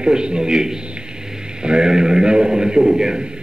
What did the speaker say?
Personal use. I am an American citizen.